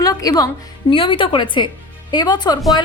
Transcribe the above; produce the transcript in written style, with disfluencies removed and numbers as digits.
এবং নিয়মিত করেছে। এবছর 1।